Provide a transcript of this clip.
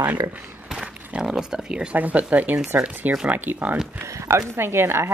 Binder and little stuff here, so I can put the inserts here for my coupons. I was just thinking I